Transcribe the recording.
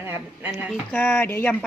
นั่นนะ ดีค่ะ เดี๋ยวยำ